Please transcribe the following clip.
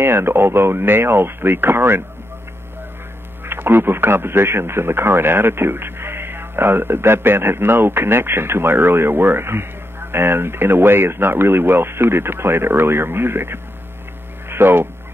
Although nails the current group of compositions and the current attitudes, that band has no connection to my earlier work, and in a way is not really well suited to play the earlier music. So.